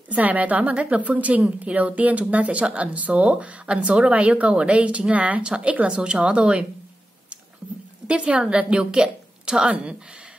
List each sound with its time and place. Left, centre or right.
0.1 s a woman's voice: centre
8.1 s a woman's voice: centre